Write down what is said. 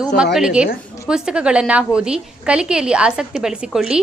ಮಕ್ಕಳಿಗೆ ಪುಸ್ತಕಗಳನ್ನ ಓದಿ ಕಲಿಕೆಯಲ್ಲಿ ಆಸಕ್ತಿ ಬೆಳೆಸಿಕೊಳ್ಳಿ.